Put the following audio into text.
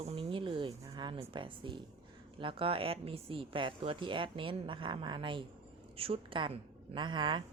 รงนี้เลยนะคะ184 แล้วก็แอดมี 48 ตัวที่แอดเน้นนะคะ มาใน ชุดกันนะคะ